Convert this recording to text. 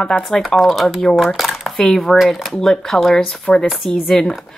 That's like all of your favorite lip colors for the season.